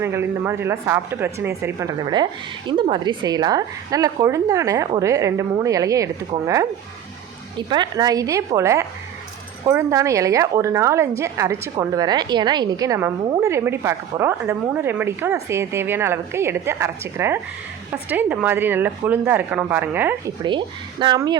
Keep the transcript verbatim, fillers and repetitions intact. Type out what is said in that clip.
இந்த மாதிரிலாம் சாப்பிட்டு பிரச்சனையை சரி பண்ணுறதை விட இந்த மாதிரி செய்யலாம். நல்ல கொழுந்தான ஒரு ரெண்டு மூணு இலையை எடுத்துக்கோங்க. இப்போ நான் இதே போல் கொழுந்தான இலையை ஒரு நாலஞ்சு அரைச்சி கொண்டு வரேன். ஏன்னா இன்றைக்கி நம்ம மூணு ரெமெடி பார்க்க போகிறோம். அந்த மூணு ரெமெடிக்கும் நான் சே தேவையான அளவுக்கு எடுத்து அரைச்சிக்கிறேன். ஃபஸ்ட்டு இந்த மாதிரி நல்லா கொழுந்தாக இருக்கணும் பாருங்கள். இப்படி நான் அம்மியை.